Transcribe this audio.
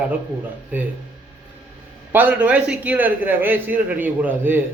விளையாடக்கூடாது. 18 வயசு கீழே இருக்கிறவன் சிகரெட் அடிக்கக்கூடாது.